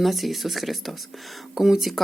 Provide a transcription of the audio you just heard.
Нас Ісус Христос. Кому цікаво.